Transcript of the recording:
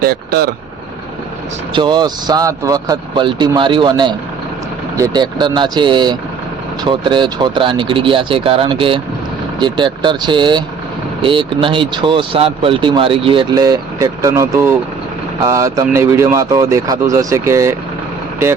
Tractor 6-7 વખત પલટી માર્યું અને જે ટ્રેક્ટરના છે એ છોતરે છોતરા નીકળી ગયા છે, કારણ કે જે ટ્રેક્ટર છે એ એક નહીં 6-7 પલટી મારી ગયું. એટલે ટ્રેક્ટરનો તો આ તમને વિડીયોમાં તો દેખાતું જ હશે કે.